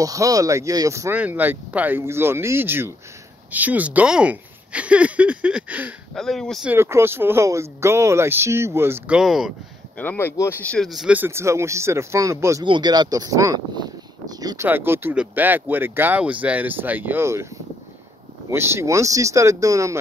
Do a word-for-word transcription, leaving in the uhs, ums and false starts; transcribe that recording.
Her, like, yo, your friend, like, probably was gonna need you. She was gone. That lady was sitting across from her was gone. Like, she was gone. And I'm like, well, she should have just listened to her when she said the front of the bus, we're gonna get out the front. You try to go through the back where the guy was at. And it's like, yo, when she, once she started doing it, I'm like,